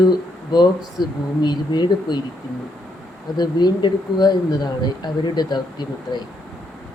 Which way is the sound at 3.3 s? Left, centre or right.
Left.